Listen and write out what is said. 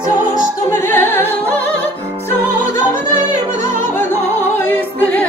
Все, что млело, все давным-давно истлело.